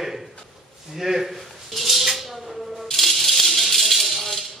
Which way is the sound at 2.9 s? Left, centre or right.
Centre.